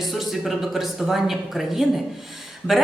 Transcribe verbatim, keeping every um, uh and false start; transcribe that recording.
Ресурсів природокористування України бере.